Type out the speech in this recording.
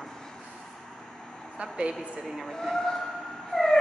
Stop babysitting everything.